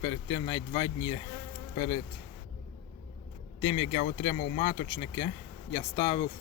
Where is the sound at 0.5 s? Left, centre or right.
Centre.